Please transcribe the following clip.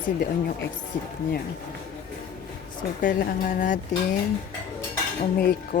Kasi doon yung exit niya. So, kailangan natin umikot.